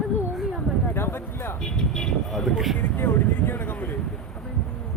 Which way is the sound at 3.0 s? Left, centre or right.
Left.